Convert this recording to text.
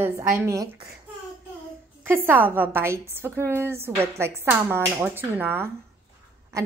I make cassava bites for Cruz with like salmon or tuna, and